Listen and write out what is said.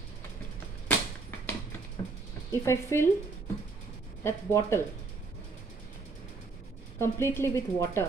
If I fill that bottle completely with water,